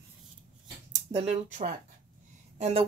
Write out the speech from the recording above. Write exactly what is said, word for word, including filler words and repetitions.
The little track. And the